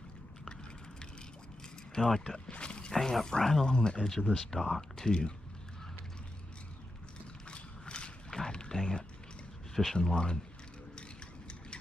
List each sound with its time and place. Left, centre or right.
2.0 s speech: centre
2.5 s a sound: left
2.9 s speech: centre
4.4 s speech: centre
4.9 s speech: centre
7.4 s a sound: left
10.0 s speech: centre
11.0 s mechanisms: left